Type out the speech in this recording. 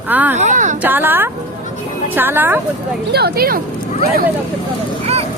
చాలా చాలా. తిను.